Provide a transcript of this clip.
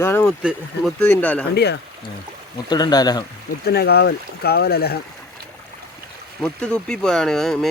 ഇതാണ് മുത്ത്, മുത്ത് തിണ്ടാല. വണ്ടിയാ. മുത്തിടണ്ട അലഹം. മുത്തിനെ കാവൽ, കാവലലഹം. മുത്ത് തുപ്പിപ്പോയാണ്.